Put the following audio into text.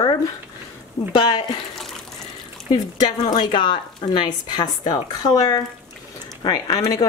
But we've definitely got a nice pastel color. All right, I'm gonna go